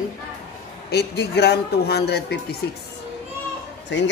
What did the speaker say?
8 GB RAM, 256. So yun.